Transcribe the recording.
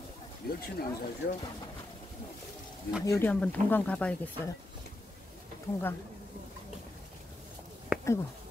멸치는 안 사죠? 아, 요리 한번 동강 가봐야겠어요. 동강. 아이고.